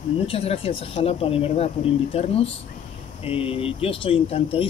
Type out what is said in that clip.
Muchas gracias a Jalapa de verdad por invitarnos. Yo estoy encantadísimo.